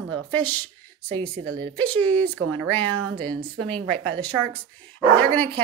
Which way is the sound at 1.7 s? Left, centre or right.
Centre.